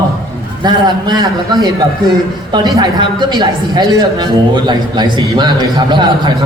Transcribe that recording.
น่ารักมากแล้วก็เห็นแบบคือตอนที่ถ่ายทำก็มีหลายสีให้เลือกนะ โอ้หลายหลายสีมากเลยครับ แล้วตอนถ่ายทำ